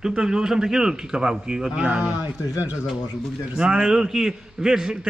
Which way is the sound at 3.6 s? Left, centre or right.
Centre.